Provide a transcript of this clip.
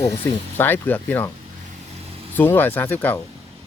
โอ่งสิ่งสายเผือกพี่น้อง สูง139